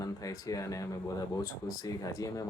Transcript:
આનંદ થાય છે અને અમે બધા બહુ જ ખુશ છીએ કે હજી અમે.